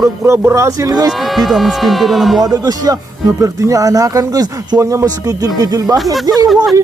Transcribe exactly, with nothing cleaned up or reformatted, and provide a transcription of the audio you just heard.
Kura-kura berhasil guys. Kita masukin ke dalam wadah guys ya. Sepertinya anakan guys, soalnya masih kecil-kecil banget nih. Wah.